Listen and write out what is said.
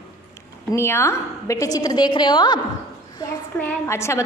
निया बेटे, चित्र देख रहे हो आप? Yes ma'am. अच्छा।